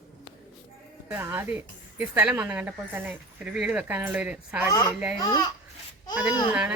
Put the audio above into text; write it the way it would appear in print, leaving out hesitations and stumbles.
ആദ്യം ഈ സ്ഥലം വന്ന് കണ്ടപ്പോൾ തന്നെ ഒരു വീട് വെക്കാനുള്ളൊരു സാഹചര്യം ഇല്ലായിരുന്നു. അതിൽ നിന്നാണ്.